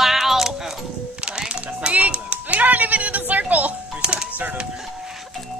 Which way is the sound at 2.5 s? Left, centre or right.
Right.